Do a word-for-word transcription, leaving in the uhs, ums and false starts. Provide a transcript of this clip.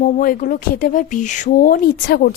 মোমো এগুলো খেতে ভাই ভীষণ ইচ্ছা করছে।